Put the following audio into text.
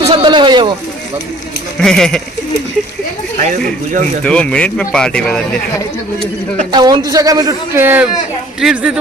সব দলে হয়ে যাবো। 2 मिनट में पार्टी बदल लिया। অন্তুষাকে আমি একটু ট্রিপস দিতে।